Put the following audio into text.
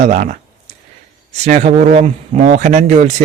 സ്നേഹപൂർവം മോഹനൻ ജ്യോത്സ്യർ.